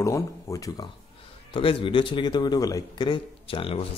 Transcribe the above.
On हो चुका। तो गाइस वीडियो अच्छी लगी तो वीडियो को लाइक करें, चैनल को।